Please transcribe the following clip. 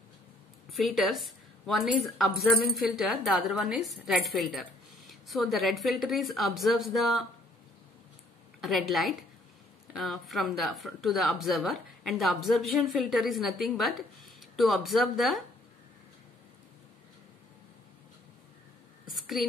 Filters. One is absorbing filter, the other one is red filter. So the red filter is absorbs the red light to the observer, and the absorption filter is nothing but to observe the screen.